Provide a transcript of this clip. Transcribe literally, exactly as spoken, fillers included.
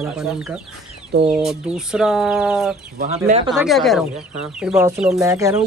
पानी इनका। तो दूसरा मैं पता क्या कह रहा हूँ, हाँ। मेरी बात सुनो, मैं कह रहा हूँ।